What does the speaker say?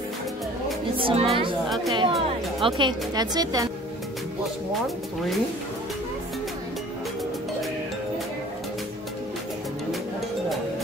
It's the most, okay. Okay, that's it then. 2 plus 1, 3. 3 plus 1.